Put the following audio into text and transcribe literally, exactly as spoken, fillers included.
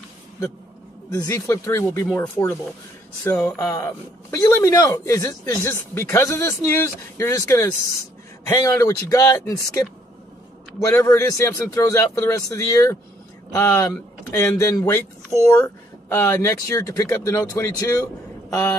The, the Z Flip three will be more affordable. So, um, but you let me know. Is this, is this because of this news, you're just gonna hang on to what you got and skip whatever it is Samsung throws out for the rest of the year, um, and then wait for, uh, next year to pick up the Note twenty-two? Uh,